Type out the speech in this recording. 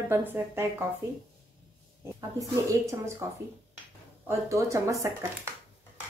बन सकता है कॉफ़ी। अब इसमें 1 चम्मच कॉफ़ी और 2 चम्मच शक्कर।